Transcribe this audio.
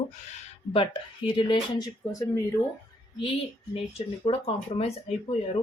But ఈ relationship కోసం మీరు ఈ నేచర్ని కూడా కాంప్రమైజ్ అయిపోయారు.